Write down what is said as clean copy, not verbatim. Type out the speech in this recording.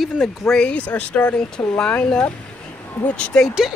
Even the grays are starting to line up, which they didn't.